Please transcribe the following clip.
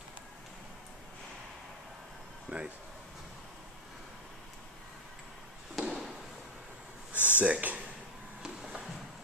Nice. Sick.